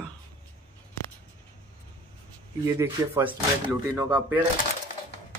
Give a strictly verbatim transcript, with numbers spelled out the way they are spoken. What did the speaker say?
ये देखिए फर्स्ट में एक लुटिनो का पेयर।